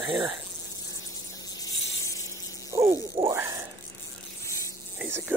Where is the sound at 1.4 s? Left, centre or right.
Centre.